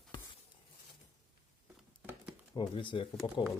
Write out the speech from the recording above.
О, дивіться, як упаковано.